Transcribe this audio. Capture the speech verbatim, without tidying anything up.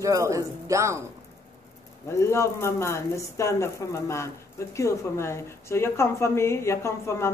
Girl is gone. I love my man. I stand up for my man. I kill for my. So you come for me, you come for my.